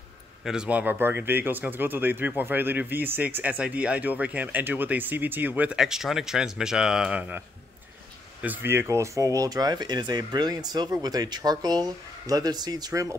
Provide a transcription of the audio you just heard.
It is one of our bargain vehicles. Comes to go to the 3.5 liter V6 SIDI dual overcam engine with a CVT with Xtronic transmission. This vehicle is four-wheel drive. It is a brilliant silver with a charcoal leather seat trim.